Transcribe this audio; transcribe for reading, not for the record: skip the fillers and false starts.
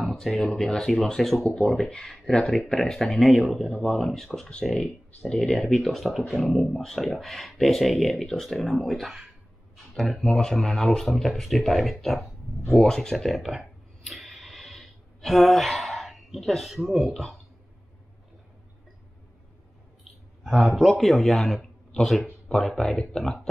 Mutta se ei ollut vielä silloin se sukupolvi Threadrippereistä, niin ne ei ollut vielä valmis, koska se ei sitä DDR5 tukenut muun muassa ja PCIe 5 ynnä muita. Mutta nyt mulla on semmoinen alusta, mitä pystyy päivittämään vuosiksi eteenpäin. Mitäs muuta? Blogi on jäänyt tosi paljon päivittämättä.